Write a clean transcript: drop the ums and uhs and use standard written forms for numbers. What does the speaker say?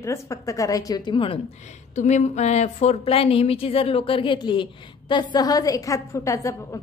फक्त करायची होती म्हणून. तुम्ही 4 प्लाय नेहमीची जर लोकर घेतली तर सहज एखाद फुटाचा.